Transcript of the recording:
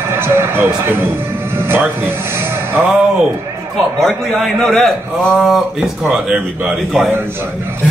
Oh, spin move. Barkley. Oh. He caught Barkley? I ain't know that. Oh, he's caught everybody. He caught everybody.